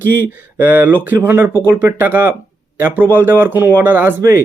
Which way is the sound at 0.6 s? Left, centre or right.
Right.